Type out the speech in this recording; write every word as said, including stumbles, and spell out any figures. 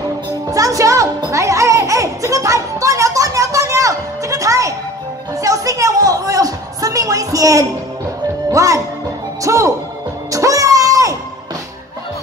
张雄，来，哎哎哎，这个台断了，断了，断了，这个台，小心点，我我有生命危险。One, two, three。